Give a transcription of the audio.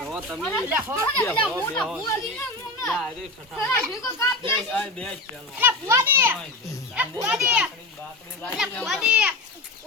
તમે અલ્યા, મોટા ભુવાજીને હું હમણાં લા, અરે ઠઠા. ખરા ભેગો કાપ બેસ, આ બેસ પેલો. અલ્યા ભુવાજી, એ ભુવાજી, બાકડી અલ્યા ભુવાજી.